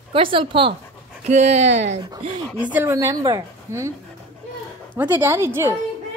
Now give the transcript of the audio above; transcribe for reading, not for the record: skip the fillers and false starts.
Corsel paw. Good. You still remember? Hmm? What did Daddy do?